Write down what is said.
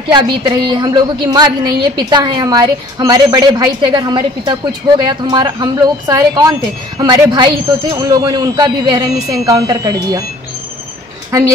क्या बीत रही है। हम लोगों की माँ भी नहीं है, पिता हैं हमारे, हमारे बड़े भाई थे। अगर हमारे पिता कुछ हो गया तो हम लोगों के सहारे कौन थे? हमारे भाई ही तो थे। उन लोगों ने उनका भी बेरहमी से एनकाउंटर कर दिया। हम।